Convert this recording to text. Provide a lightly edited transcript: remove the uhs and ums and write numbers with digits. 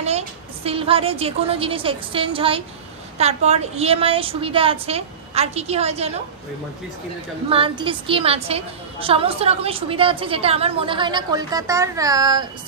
সিলভারে যে কোনো জিনিস এক্সচেঞ্জ হয়, তারপর ইএমআই এর সুবিধা আছে, আর কি কি হয় যেন, মান্থলি স্কিম আছে, সমস্ত রকমের সুবিধা আছে, যেটা আমার মনে হয় না কলকাতার।